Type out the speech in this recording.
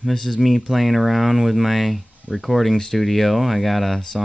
This is me playing around with my recording studio. I got a song.